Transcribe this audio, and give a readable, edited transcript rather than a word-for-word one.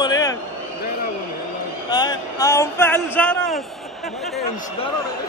ياك؟ داير abonné. ومفعل الجرس. ما كاينش ضروري.